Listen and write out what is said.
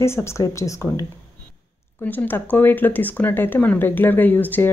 Subscribe చేసుకోండి. కొంచెం తక్కువ వెయిట్లో తీసుకున్నట్టయితే మనం రెగ్యులర్గా యూజ్.